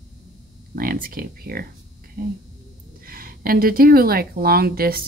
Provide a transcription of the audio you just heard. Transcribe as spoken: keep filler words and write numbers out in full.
landscape here. Okay. And to do like long distance